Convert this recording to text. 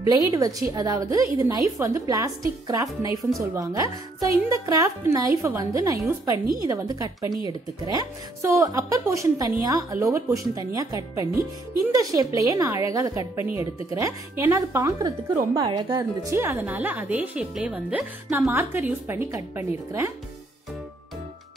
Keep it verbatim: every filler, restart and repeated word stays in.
Blade வச்சு, அதாவது இது நைஃப் வந்து பிளாஸ்டிக் கிராஃப்ட் நைஃப்னு சொல்லுவாங்க. ஸோ இந்த கிராஃப்ட் நைஃபை வந்து நான் யூஸ் பண்ணி இதை வந்து கட் பண்ணி எடுத்துக்கிறேன். So Appar portion தனியாக, லோவர் போர்ஷன் தனியாக கட் பண்ணி இந்த ஷேப்லேயே நான் அழகாக அதை கட் பண்ணி எடுத்துக்கிறேன். ஏன்னா அது பார்க்குறதுக்கு ரொம்ப அழகாக இருந்துச்சு. அதனால அதே ஷேப்லேயே வந்து நான் மார்க்கர் யூஸ் பண்ணி கட் பண்ணியிருக்கிறேன்.